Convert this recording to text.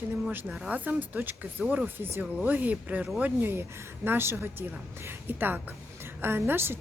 Не можна разом з точки зору фізіології природньої нашого тіла. І так, наше